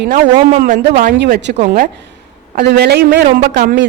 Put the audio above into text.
ஓமம் வந்து வாங்கி வச்சுக்கோங்க. அது விலையுமே ரொம்ப கம்மி.